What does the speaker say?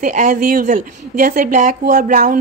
As usual, जैसे black हुआ, brown.